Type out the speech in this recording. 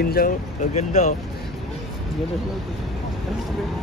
Siya, oh. Ang ganda oh. Ang ganda siya.